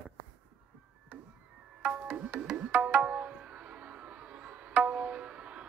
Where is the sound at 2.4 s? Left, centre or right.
Right.